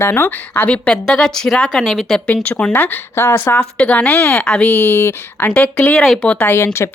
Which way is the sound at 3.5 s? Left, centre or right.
Centre.